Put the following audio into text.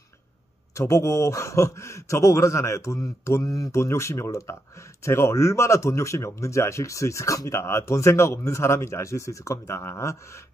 저보고 그러잖아요. 돈 욕심이 올랐다. 제가 얼마나 돈 욕심이 없는지 아실 수 있을 겁니다. 돈 생각 없는 사람인지 아실 수 있을 겁니다.